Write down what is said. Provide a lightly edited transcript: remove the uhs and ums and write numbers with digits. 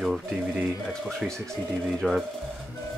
Your DVD, Xbox 360 DVD drive.